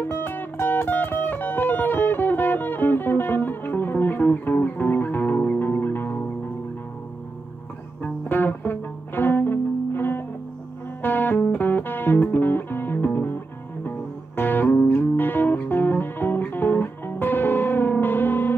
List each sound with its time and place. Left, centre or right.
0.0 s music: left
8.0 s music: left